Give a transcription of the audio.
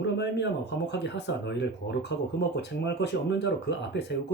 말미암아 화목하게 하사 너희를 거룩하고 흠없고 책망할 것이 없는 자로 그 앞에 세우고.